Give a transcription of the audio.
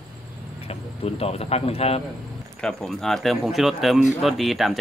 ครับ ตุ๋นต่อไปสักพักหนึ่งครับ ครับผม เติมผงชูรส เติมรสดีตามใจ